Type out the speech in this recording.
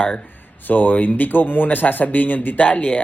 So, hindi ko muna sasabihin yung detalye.